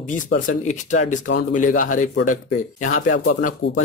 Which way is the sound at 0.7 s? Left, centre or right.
Left.